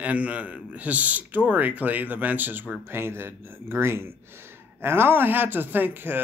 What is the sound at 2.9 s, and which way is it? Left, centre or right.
Speech, right.